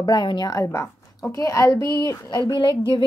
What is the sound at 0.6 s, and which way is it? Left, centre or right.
A woman's voice, left.